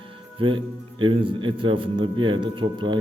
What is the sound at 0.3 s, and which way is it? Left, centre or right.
A man's voice, right.